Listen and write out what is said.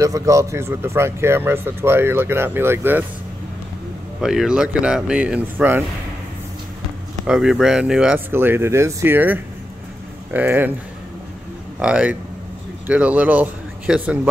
Difficulties with the front cameras, that's why you're looking at me like this. But you're looking at me in front of your brand new Escalade. It is here, and I did a little kiss and